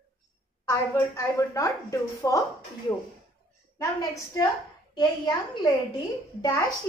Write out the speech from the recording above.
I would not do for you. Now next, a young lady dash.